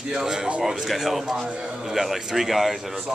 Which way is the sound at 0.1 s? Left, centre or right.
Centre.